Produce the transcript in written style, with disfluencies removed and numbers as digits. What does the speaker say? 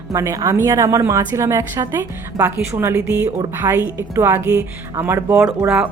মানে আমি আর আমার মা ছিলাম একসাথে, বাকি সোনালিদি, ওর ভাই একটু আগে, আমার বর, ওরা।